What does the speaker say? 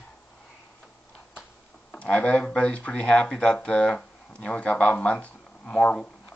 I bet everybody's pretty happy that you know, we got about a month more.